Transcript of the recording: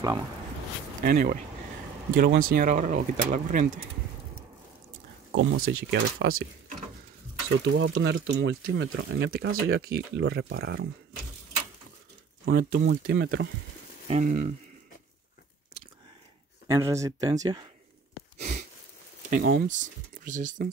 Flama. Anyway, yo lo voy a enseñar ahora, le voy a quitar la corriente. Cómo se chequea de fácil. So, tú vas a poner tu multímetro. En este caso ya aquí lo repararon. Poner tu multímetro en resistencia, en ohms resistance.